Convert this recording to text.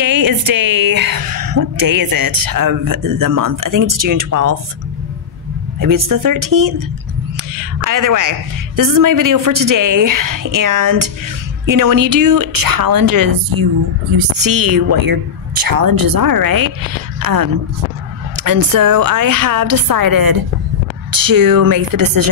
Today is day, what day is it of the month? I think it's June 12th. Maybe it's the 13th. Either way, this is my video for today. And you know, when you do challenges, you see what your challenges are, right? And so I have decided to make the decision.